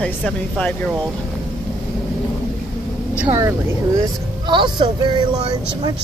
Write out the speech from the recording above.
75-year-old Charlie, who is also very large, much